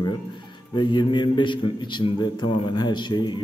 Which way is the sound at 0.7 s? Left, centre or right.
Centre.